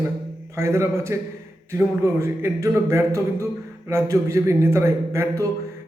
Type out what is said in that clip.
না, ফায়দাটা পাচ্ছে তৃণমূল কংগ্রেস। এর জন্য ব্যর্থ কিন্তু রাজ্য বিজেপির নেতারাই ব্যর্থ।